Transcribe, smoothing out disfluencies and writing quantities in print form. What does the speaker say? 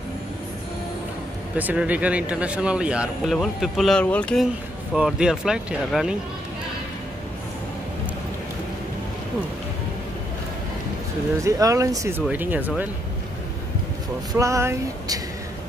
President Reagan International Airport. People are working for their flight, they are running. So there's the airlines is waiting as well for flight.